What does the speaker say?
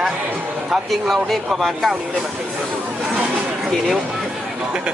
ถามจริงเรานี่ประมาณ 9 นิ้วได้ไหม กี่นิ้ว?